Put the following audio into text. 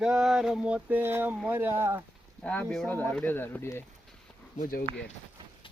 ઘર મોતે મર્યા. આ બેવડો દારૂડિયો દારૂડિયો, હું જઉં ઘેર.